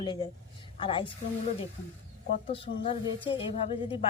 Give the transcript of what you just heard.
যায়। আর আইসক্রিমগুলো দেখুন কত সুন্দর হয়েছে। এভাবে যদি